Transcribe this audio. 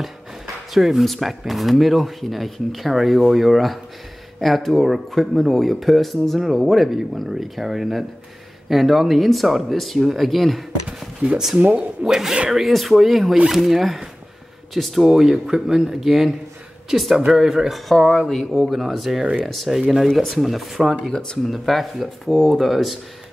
Three of them smack bang in the middle. You know, you can carry all your outdoor equipment or your personals in it, or whatever you want to really carry in it. And on the inside of this, you again, you got some more webbed areas for you where you can, you know, just store your equipment. Again, just a very, very highly organized area. So, you know, you got some in the front, you got some in the back, you got four of those.